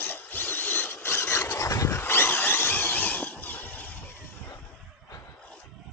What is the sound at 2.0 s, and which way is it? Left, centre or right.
Vehicle, left.